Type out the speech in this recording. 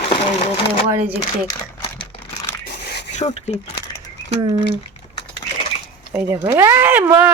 এই যে ফেব্রুয়ারি যে cake, fruit cake. এই দেখো, এই মা।